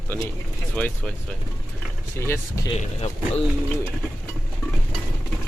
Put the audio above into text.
ตัวนี้สวยสวยสวย CHK นะครับเออ